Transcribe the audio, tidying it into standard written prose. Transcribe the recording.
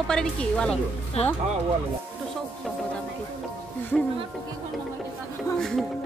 পাৰে নেকি ৱালত? তো চব।